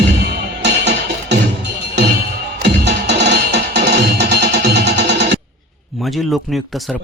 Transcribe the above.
माजी लोकनियुक्त.